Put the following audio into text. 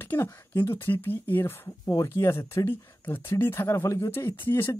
ঠিক না? কিন্তু 3p এর পর কি আছে? 3d। তাহলে 3d থাকার ফলে কি হচ্ছে? এই 3s এর।